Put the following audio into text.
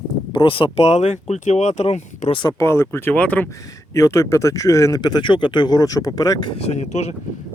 Просапали культиватором, просапали культиватором. І отой п'ятачок, не п'ятачок, а той город, що поперек, сьогодні теж.